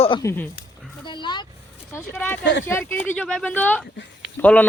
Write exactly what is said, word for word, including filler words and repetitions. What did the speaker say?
બધા like, subscribe, share કરી દેજો ભાઈબંધો. ફોલો.